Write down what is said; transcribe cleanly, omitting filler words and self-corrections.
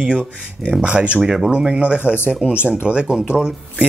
Bajar y subir el volumen, no deja de ser un centro de control. Y